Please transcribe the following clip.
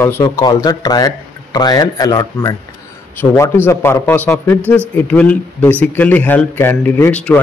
Also called the trial allotment. So what is the purpose of it? Is it will basically help candidates to